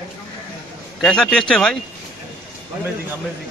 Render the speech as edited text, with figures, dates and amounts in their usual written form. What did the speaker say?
कैसा टेस्ट है भाई? Amazing, amazing.